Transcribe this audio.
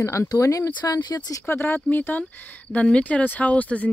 Antonia mit 42 Quadratmetern, dann mittleres Haus, das sind